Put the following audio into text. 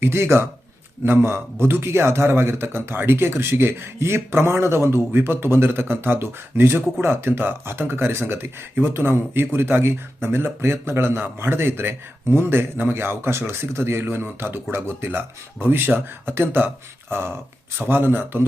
ಇದೀಗ ನಮ್ಮ ಬದುಕಿಗೆ ಆಧಾರವಾಗಿರ್ತಕ್ಕಂಥ ಅಡಿಕೆ ಕೃಷಿಗೆ ಈ ಪ್ರಮಾಣದ ಒಂದು ವಿಪತ್ತು ಬಂದಿರತಕ್ಕಂಥದ್ದು ನಿಜಕ್ಕೂ ಕೂಡ ಅತ್ಯಂತ ಆತಂಕಕಾರಿ ಸಂಗತಿ. ಇವತ್ತು ನಾವು ಈ ಕುರಿತಾಗಿ ನಮ್ಮೆಲ್ಲ ಪ್ರಯತ್ನಗಳನ್ನು ಮಾಡದೇ ಇದ್ದರೆ ಮುಂದೆ ನಮಗೆ ಅವಕಾಶಗಳು ಸಿಗ್ತದೆಯೋ ಇಲ್ಲವೋ ಎನ್ನುವಂಥದ್ದು ಕೂಡ ಗೊತ್ತಿಲ್ಲ. ಭವಿಷ್ಯ ಅತ್ಯಂತ ಸವಾಲನ್ನು ತಂದು.